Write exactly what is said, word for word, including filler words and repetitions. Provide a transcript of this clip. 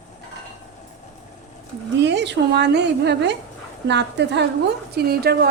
দিয়ে সমানে এইভাবে নাড়তে থাকবো। চিনিটা।